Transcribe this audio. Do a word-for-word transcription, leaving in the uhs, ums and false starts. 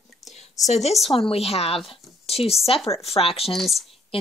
So this one we have two separate fractions.